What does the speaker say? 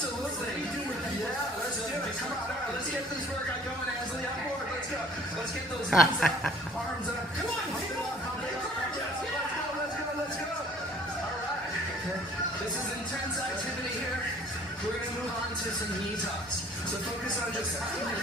Absolutely. Yeah, let's do it. Come on, all right, let's get this workout going, Ansley. On board. Let's go. Let's get those knees up, arms up. Come on, people. Pump it up, pump it up. Let's go, let's go, let's go. All right. This is intense activity here. We're going to move on to some knee tucks. So focus on just tucking your